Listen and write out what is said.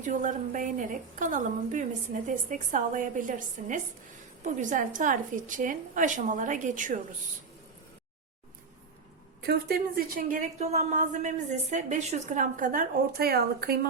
Videolarımı beğenerek kanalımın büyümesine destek sağlayabilirsiniz. Bu güzel tarif için aşamalara geçiyoruz. Köftemiz için gerekli olan malzememiz ise 500 gram kadar orta yağlı kıyma.